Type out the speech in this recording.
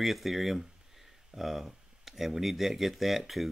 Ethereum, and we need to get that to